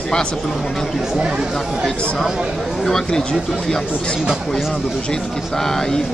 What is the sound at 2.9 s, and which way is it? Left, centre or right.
Speech, centre.